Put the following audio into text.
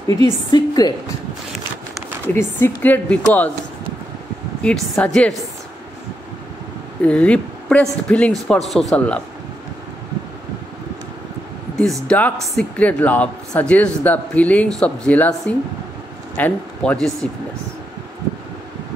It is secret. It is secret because it suggests repressed feelings for social love. This dark secret love suggests the feelings of jealousy and possessiveness.